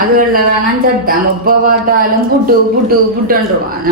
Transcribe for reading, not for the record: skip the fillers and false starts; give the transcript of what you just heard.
அது உள்ளதான சத்தம். எப்போ பார்த்தாலும் புட்டு புட்டு புட்டுன்றுவான்.